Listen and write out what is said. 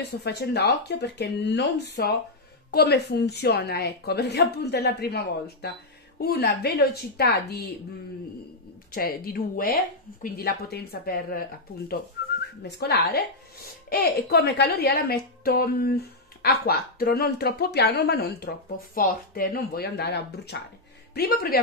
Sto facendo a occhio perché non so come funziona, ecco, perché appunto è la prima volta. Una velocità di 2, quindi la potenza per appunto mescolare, e come caloria la metto a 4, non troppo piano ma non troppo forte, non voglio andare a bruciare. Prima proviamo.